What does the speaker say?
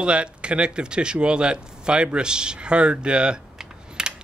All that connective tissue, all that fibrous, hard